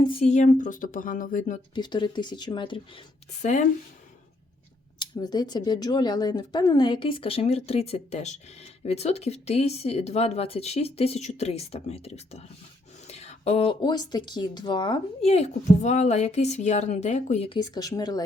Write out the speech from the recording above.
CM, просто погано видно, 1500 метрів. Це, здається, Біджолі, але я не впевнена, якийсь кашемір 30 теж. Відсотків 2,26, 1300 метрів 100 грамах. Ось такі два. Я їх купувала, якийсь в Ярндеку, якийсь кашмир.